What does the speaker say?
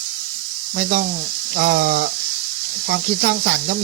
ไม่ต้อง ความคิดสร้างสรรค์ก็มี